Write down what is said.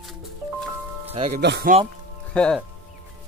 Ekdom.